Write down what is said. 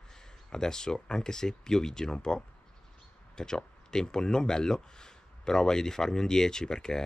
Adesso, anche se pioviggina un po', perciò tempo non bello, però voglio di farmi un 10 perché